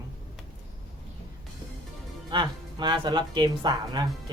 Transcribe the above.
อ่ะ มาสำหรับเกม 3 นะ